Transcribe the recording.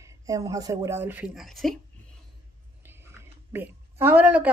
Hemos asegurado el final, ¿sí? Bien, ahora lo que